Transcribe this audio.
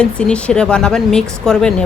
চিনির শিরা বানাবেন, মিক্স করবেন।